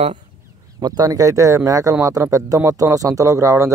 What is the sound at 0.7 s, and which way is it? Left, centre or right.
Speech, right.